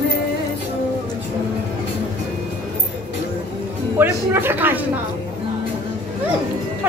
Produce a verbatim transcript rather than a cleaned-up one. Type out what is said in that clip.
ওরে পুরোটা খাস না।